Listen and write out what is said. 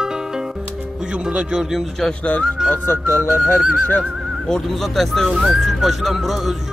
Bugün burada gördüyümüz gənclər, ağsaqqallar, hər bir şəxs ordumuza dəstək olmaq üçün Bakıdan bura öz.